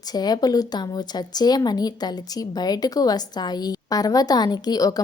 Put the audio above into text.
చేపలు తాము చచ్చేమని తలచి బయటకు వస్తాయి. పర్వతానికి ఒక.